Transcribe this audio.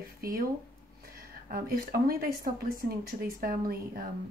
feel. If only they stop listening to these family